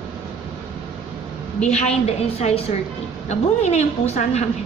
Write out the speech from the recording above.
Behind the incisor teeth. Nabungay na yung pusa namin.